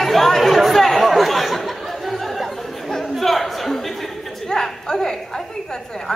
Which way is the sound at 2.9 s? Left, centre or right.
Centre.